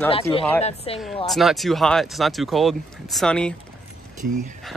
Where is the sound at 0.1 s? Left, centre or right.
Centre.